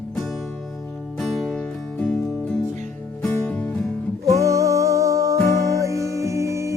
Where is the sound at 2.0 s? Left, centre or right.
Centre.